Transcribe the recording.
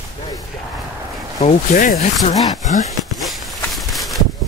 Okay, that's a wrap, huh?